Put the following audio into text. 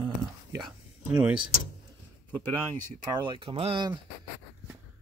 Yeah. Anyways, flip it on. You see the power light come on.